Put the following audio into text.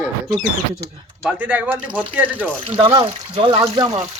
চোখে চোখে চোখে। বালতিতে এক বালতি ভর্তি আছে জল। দাঁড়াও, জল আসবে আমার।